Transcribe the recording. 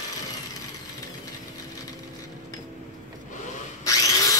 (no speech)